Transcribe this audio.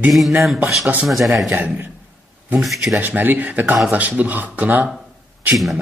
Dilindən başqasına zərər gəlmir. Bunu fikirləşməli və qardaşının haqqına girməməlidir.